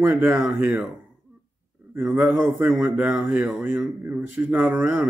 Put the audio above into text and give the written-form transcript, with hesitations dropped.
Went downhill. You know, that whole thing went downhill. You know, she's not around.